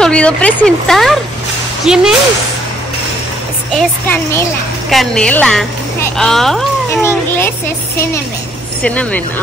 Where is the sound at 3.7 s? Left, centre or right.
Centre.